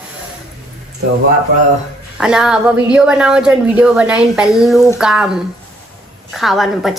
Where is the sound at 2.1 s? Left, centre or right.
Centre.